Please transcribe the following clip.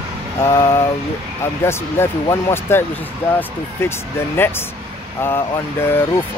I'm just left with one more step, which is just to fix the nets on the roof.